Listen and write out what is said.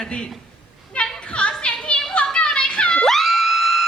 งั้นขอเสียงทีมผัวเก่าหน่อยค่ะ